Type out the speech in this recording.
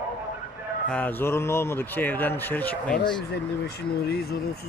Ha, zorunlu olmadıkça evden dışarı Ara çıkmayınız. 155'i Nuri'yi zorunsuz.